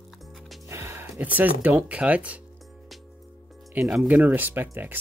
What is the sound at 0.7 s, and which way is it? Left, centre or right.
Music, right.